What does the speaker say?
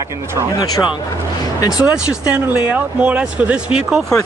In the trunk. In the trunk. And so that's your standard layout, more or less, for this vehicle, for a